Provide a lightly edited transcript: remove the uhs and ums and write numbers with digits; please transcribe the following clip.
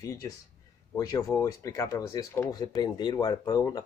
Vídeos. Hoje eu vou explicar para vocês como você prender o arpão na